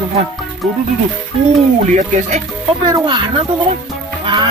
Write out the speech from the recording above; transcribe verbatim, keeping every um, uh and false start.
Teman-teman. Duh, duh, duh, duh. Uh, lihat guys. Eh, kok berwarna teman-teman? Wah.